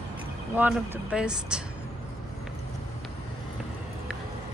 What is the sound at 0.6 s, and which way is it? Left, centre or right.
Speech, centre.